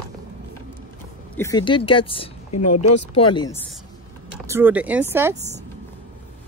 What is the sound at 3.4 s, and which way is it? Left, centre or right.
Speech, centre.